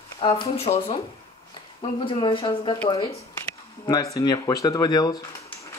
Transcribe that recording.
Фунчозу. Мы будем ее сейчас готовить. Вот. Настя не хочет этого делать.